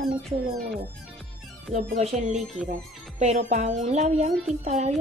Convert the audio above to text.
Mucho los broches líquidos, pero para un labial, un pintalabio.